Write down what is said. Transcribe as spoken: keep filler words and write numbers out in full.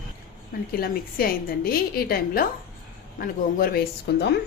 మనకి ఇలా మిక్సీ అయిందండి. ఈ టైంలో మన గోంగూర వేసుకుందాం.